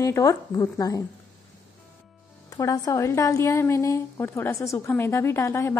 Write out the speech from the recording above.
Minute और गूंथना है। थोड़ा सा ऑयल डाल दिया है मैंने और थोड़ा सा सूखा मैदा भी डाला है।